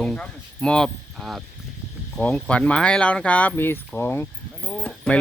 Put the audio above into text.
มอบ ของขวัญมาให้เรานะครับ มีของ ไม่รู้ ไม่